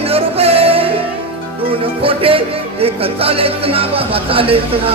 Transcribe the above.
रुपये, दोन खोटे एक चालेच ना बाबा, चालेच ना.